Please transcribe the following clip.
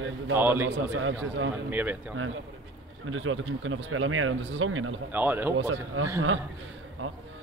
Ja, Linda så, ja, precis, ja. Men mer vet jag inte. Nej. Men du tror att du kommer kunna få spela mer under säsongen i alla fall? Ja, det hoppas jag. Ja.